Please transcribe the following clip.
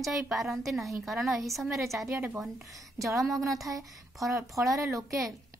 ଯାଇ ପାରନ୍ତି ନାହିଁ, କାରଣ ଏହି ସମୟରେ ଚାରିଆଡ଼େ ଜଳମଗ୍ନ ଥାଏ। ଫଳରେ ଲୋକେ।